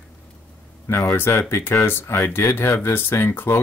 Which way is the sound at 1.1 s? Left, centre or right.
Left.